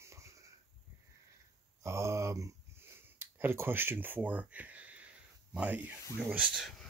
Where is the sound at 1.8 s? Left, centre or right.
Right.